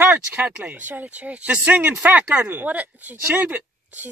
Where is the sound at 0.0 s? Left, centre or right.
Right.